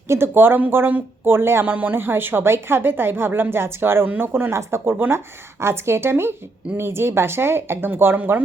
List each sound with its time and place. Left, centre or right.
0.1 s speech: right